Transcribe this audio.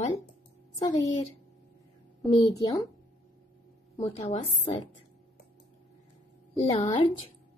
صغير، medium متوسط، large.